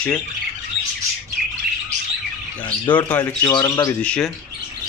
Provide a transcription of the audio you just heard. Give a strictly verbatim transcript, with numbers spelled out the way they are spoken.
Yani dört aylık civarında bir dişi.